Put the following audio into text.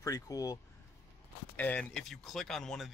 Pretty cool. And if you click on one of